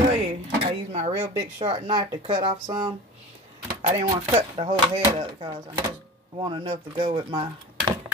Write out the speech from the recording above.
Show you, I use my real big sharp knife to cut off some. I didn't want to cut the whole head up because I just want enough to go with my